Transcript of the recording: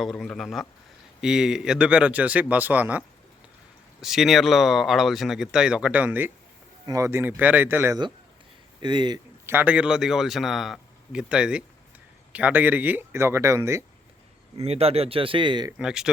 కోరుకుంటున్నాను. ఈ ఎద్దు పేరు వచ్చేసి బస్వాన. సీనియర్లో ఆడవలసిన గిత్త ఇది ఒకటే ఉంది. దీనికి పేరు అయితే లేదు. ఇది కేటగిరీలో దిగవలసిన గిత్త. ఇది కేటగిరీకి ఇది ఒకటే ఉంది. మిగతాటి వచ్చేసి నెక్స్ట్.